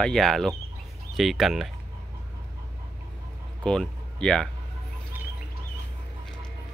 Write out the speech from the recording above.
Già luôn, chi cành này, côn già.